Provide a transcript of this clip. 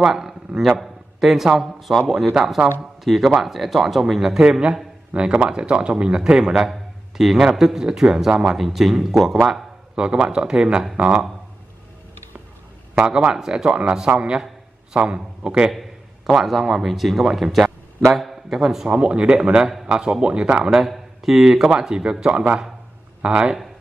Bạn nhập tên xong, xóa bộ nhớ tạm xong thì các bạn sẽ chọn cho mình là thêm nhé. Này, các bạn sẽ chọn cho mình là thêm ở đây. Thì ngay lập tức sẽ chuyển ra màn hình chính của các bạn. Rồi các bạn chọn thêm này, đó. Và các bạn sẽ chọn là xong nhé. Xong, ok. Các bạn ra ngoài màn hình chính các bạn kiểm tra. Đây, cái phần xóa bộ nhớ đệm ở đây, xóa bộ nhớ tạm ở đây thì các bạn chỉ việc chọn vào. Đấy.